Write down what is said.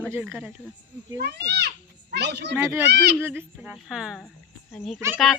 उजेड करायचं नाही, तुला धुंदलं दिसतंय. हा, आणि इकडे का.